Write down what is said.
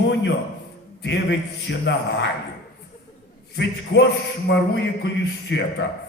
Нюньо дивиться на Галю. Федько шмарує коліщета.